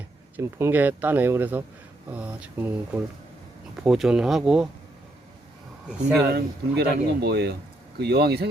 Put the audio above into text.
지금 봉개했다네요. 그래서 지금 그걸 보존하고. 분계라는 건 뭐예요? 그 여왕이.